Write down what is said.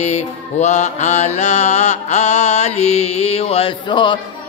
Wa ala ali wa.